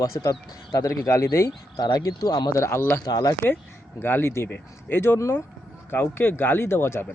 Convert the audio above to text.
আছে তাদেরকে গালি দেই, তারা কিন্তু আমাদের আল্লাহ তাআলাকে গালি দেবে। এজন্য কাউকে গালি দেওয়া যাবে না।